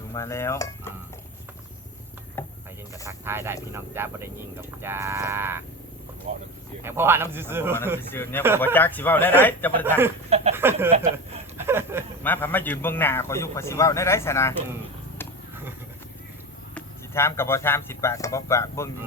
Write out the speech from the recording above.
มาแล้ว ไปเห็นกับทักทายได้พี่น้องจ้าบ่ได้ยิงกับจ้า แห่งเพราะว่าน้ำซื่อ บ่น้ำซื่อๆเนี่ยผมบ่จักสิเว้าได้ไดจะบ่ได้ทัก มาผมมายืนเบื้องหน้าขอยอยู่ขอยสิเว้าได้ไดซะนะ สิถามกับบ่ถามสิปากกับบ่ปากเบิ่งอยู่